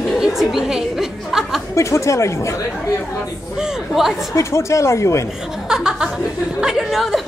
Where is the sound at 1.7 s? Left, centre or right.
Left.